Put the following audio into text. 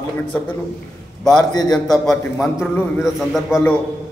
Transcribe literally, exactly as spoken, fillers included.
Parliament సభ్యులు, Bharatiya Janata party మంత్రులు వివిధ సందర్భాల్లో.